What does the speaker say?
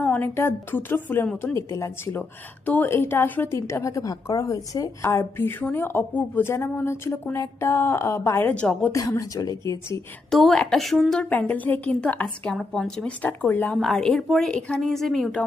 অনেকটা ধুত্র ফুলের মতন দেখতে লাগছিল। তো এইটা আসলে তিনটা ভাগে ভাগ করা হয়েছে আর ভীষণই অপূর্ব, যেন মনে হচ্ছিল কোনো একটা বাইরের জগতে আমরা চলে গিয়েছি। তো একটা সুন্দর প্যান্ডেল থেকে কিন্তু আজকে আমরা পঞ্চমী স্টার্ট করলাম। আর এরপরে এখানে যে মিউটাউন।